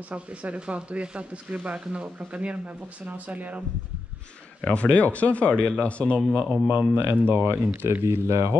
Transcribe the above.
Samtidigt så är det skönt att veta att det skulle bara kunna vara att plocka ner de här boxarna och sälja dem. Ja, för det är också en fördel alltså om man en dag inte vill ha.